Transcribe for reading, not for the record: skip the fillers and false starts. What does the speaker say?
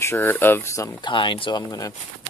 Shirt of some kind, so I'm gonna